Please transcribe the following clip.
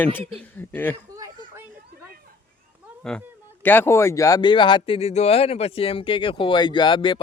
હા. ક્યાં ખોવાઈ ગયો? આ બે હાથી દીધો હે ને, પછી એમ કે ખોવાઈ ગયો આ બે.